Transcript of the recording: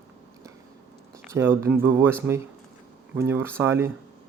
Ще один B8 в універсалі.